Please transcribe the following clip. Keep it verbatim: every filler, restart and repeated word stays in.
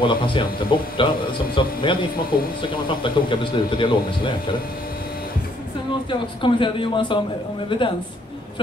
Hålla patienten borta. Så, så att med information så kan man fatta kloka beslut i dialog med sin läkare. Sen måste jag också kommentera det Johan sa om, om evidens. För